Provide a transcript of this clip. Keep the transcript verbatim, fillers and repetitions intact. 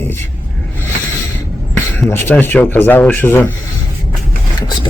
Na szczęście okazało się, że